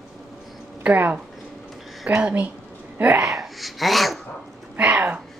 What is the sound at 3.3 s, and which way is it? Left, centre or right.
Speech, centre.